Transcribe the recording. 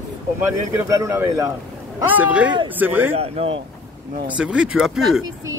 Omar, tienes que soplar una vela. C'est vrai, c'est vrai. No, no. C'est vrai, tu as pu.